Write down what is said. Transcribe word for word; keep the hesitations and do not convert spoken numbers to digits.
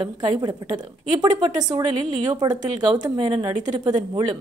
கைவிடப்பட்டது. இப்படிப்பட்ட சூழலில் லியோ படத்தில் கௌதம் மேனன் நடித்திருப்பதன் மூலம்.